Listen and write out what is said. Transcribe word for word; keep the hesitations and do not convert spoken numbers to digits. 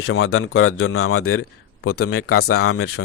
সমাধান করার জন্য আমাদের প্রথমে কাঁচা আমের সঙ্গে।